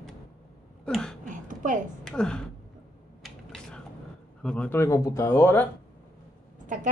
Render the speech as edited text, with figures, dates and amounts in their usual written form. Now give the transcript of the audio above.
Tú puedes. Lo conecto a mi computadora. Está.